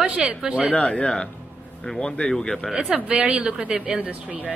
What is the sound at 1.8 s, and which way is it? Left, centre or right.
Speech, centre.